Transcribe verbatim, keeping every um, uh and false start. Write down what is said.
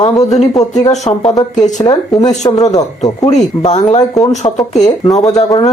রমাবোধিনী পত্রিকার সম্পাদক কে ছিলেন? উমেশচন্দ্র দত্ত। কুড়ি, বাংলায় কোন শতকে নবজাগরণের